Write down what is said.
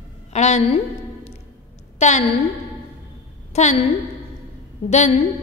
णन, तन, थन, दन।